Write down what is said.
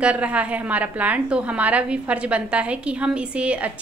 कर रहा है हमारा प्लांट, तो हमारा भी फ़र्ज बनता है कि हम इसे अच्छे।